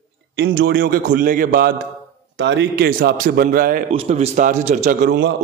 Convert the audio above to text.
इन जोड़ियों के खुलने के बाद तारीख के हिसाब से बन रहा है, उस पर विस्तार से चर्चा करूंगा।